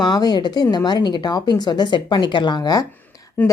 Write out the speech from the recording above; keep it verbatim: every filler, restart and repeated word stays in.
மாவையும் எடுத்து இந்த மாதிரி நீங்கள் டாப்பிங்ஸ் வந்து செட் பண்ணிக்கிறலாங்க. இந்த.